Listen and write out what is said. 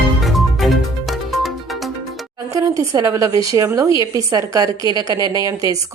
సంక్రాంతి సెలవుల విషయంలో ఏపీ సర్కారు కీలక నిర్ణయం తీసుకుంది.